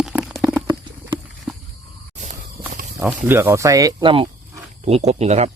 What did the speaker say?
เอาเลือกเอาใส่น้ำ ถุงกบนี่นะครับ